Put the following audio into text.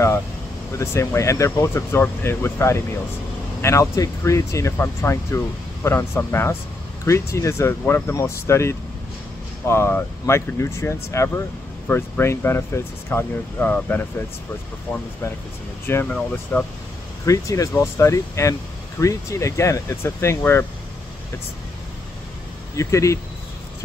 With the same way, and they're both absorbed with fatty meals. And I'll take creatine if I'm trying to put on some mass. Creatine is one of the most studied micronutrients ever for its brain benefits, its cognitive benefits, for its performance benefits in the gym and all this stuff. Creatine is well studied, and creatine, again, it's a thing where you could eat